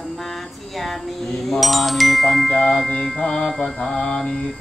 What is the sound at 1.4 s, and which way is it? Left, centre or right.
Music, centre.